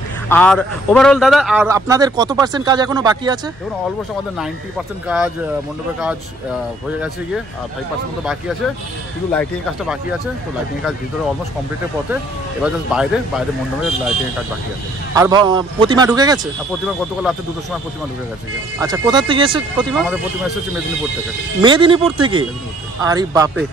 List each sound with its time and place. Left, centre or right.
0.3 s a man's voice: centre
5.0 s speech: centre
9.3 s speech: centre
12.6 s speech: centre
15.1 s a man's voice: centre
16.8 s speech: centre
18.8 s a man's voice: centre
21.5 s a man's voice: centre